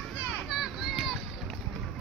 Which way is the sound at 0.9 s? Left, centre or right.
Centre.